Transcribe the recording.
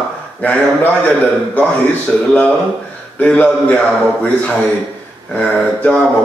Ngày hôm đó gia đình có hỷ sự lớn, đi lên nhà một vị thầy cho một.